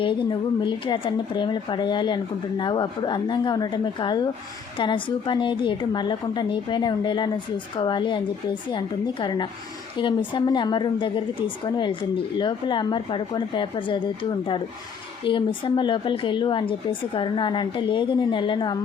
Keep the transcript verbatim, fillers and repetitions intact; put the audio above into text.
ఏది నువ్వు మిలిటరీ అతన్ని ప్రేమలో పడేయాలి అనుకుంటున్నావు. అప్పుడు అందంగా ఉండటమే కాదు, తన చూపు అనేది ఎటు మళ్ళకుండా నీపైనే ఉండేలా నువ్వు చూసుకోవాలి అని చెప్పేసి అంటుంది కరుణ. ఇక మిస్సమ్మని అమర్ రూమ్ దగ్గరికి తీసుకొని వెళ్తుంది. లోపల అమర్ పడుకొని పేపర్ చదువుతూ ఉంటాడు. ఇక మిస్సమ్మ లోపలికి వెళ్ళు అని చెప్పేసి కరుణ అని అంటే, లేదు నేను వెళ్ళను.